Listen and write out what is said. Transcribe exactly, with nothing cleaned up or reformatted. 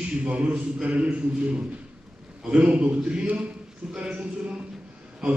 Și valori sub care noi funcționăm. Avem o doctrină sub care funcționăm.